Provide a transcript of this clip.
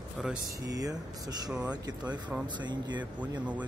Россия, США, Китай, Франция, Индия, Япония, Новая.